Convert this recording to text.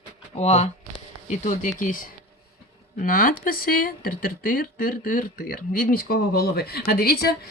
О, і тут якісь надписи. Тир-тир-тир, тир-тир-тир. Від міського голови. А дивіться,